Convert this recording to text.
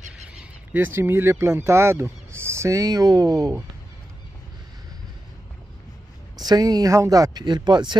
Este milho é plantado sem Roundup. Ele pode, se